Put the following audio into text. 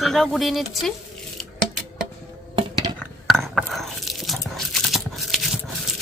মশলাটাও গুঁড়িয়ে নিচ্ছি।